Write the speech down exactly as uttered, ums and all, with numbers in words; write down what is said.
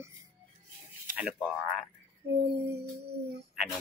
Ano po? Ano?